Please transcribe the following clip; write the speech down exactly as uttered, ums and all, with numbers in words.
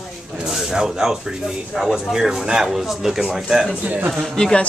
Yeah, that was that was pretty neat. I wasn't here when that was looking like that. Yeah. You guys.